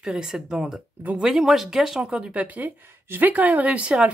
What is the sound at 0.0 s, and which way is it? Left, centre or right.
Speech, centre.